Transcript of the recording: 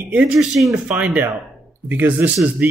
Interesting to find out, because this is the